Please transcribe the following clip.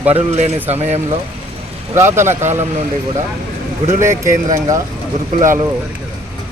బడులు లేని సమయంలో పురాతన కాలం నుండి కూడా గుడులే కేంద్రంగా గురుకులాలు.